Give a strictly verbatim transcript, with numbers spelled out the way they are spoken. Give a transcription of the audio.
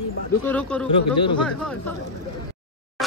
रुको रुको रुको रुक जाओ, रुक।